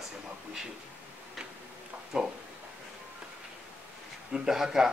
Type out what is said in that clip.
Sai ma kunshe. To, duk da haka.